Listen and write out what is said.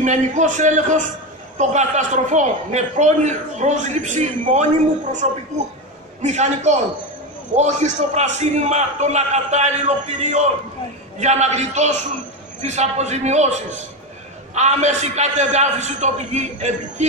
Αντικειμενικός έλεγχος των καταστροφών με πρόσληψη μόνιμου προσωπικού μηχανικών. Όχι στο πρασίνημα των ακατάλληλων κτηρίων για να γλιτώσουν τις αποζημιώσεις. Άμεση κατεδάφιση των επικίνδυνων.